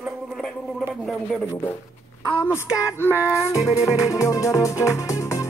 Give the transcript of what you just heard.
I'm a scat man.